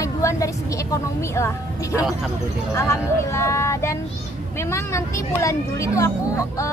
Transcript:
Kemajuan dari segi ekonomi lah. Alhamdulillah. Alhamdulillah. Dan memang nanti bulan Juli tuh aku